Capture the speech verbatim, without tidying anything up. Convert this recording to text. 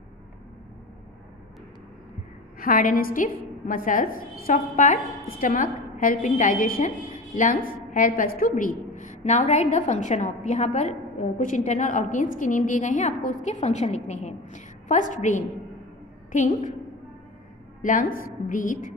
Hard and stiff muscles, soft part stomach help in digestion, lungs help us to breathe. Now write the function of. यहाँ पर कुछ internal organs के name दिए गए हैं, आपको उसके फंक्शन लिखने हैं। First brain think, lungs breathe.